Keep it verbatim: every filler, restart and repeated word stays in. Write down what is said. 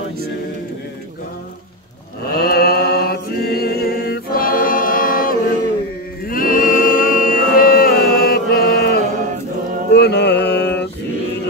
Hatifari.